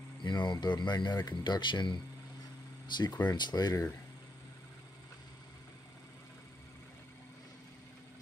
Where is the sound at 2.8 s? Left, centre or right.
Left.